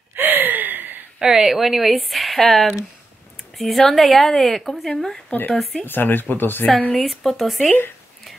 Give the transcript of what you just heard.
Alright, well, anyways, si son de allá de, ¿cómo se llama? Potosí. San Luis Potosí. San Luis Potosí.